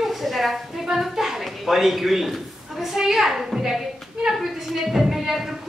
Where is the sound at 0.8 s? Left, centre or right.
Centre.